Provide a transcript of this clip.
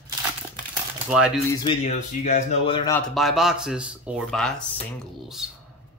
That's why I do these videos, so you guys know whether or not to buy boxes or buy singles.